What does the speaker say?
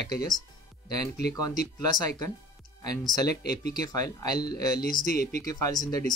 Packages, then click on the plus icon and select APK file. I'll list the APK files in the